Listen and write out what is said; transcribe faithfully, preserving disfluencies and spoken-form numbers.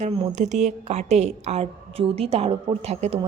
মধ্যে দিয়ে কাটে, আর যদি তার উপর থাকে তোমার।